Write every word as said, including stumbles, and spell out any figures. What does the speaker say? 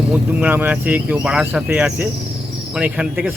মধ্যমগ্রামে আছে, কেউ বারাসাতে আছে, মানে এখান থেকে।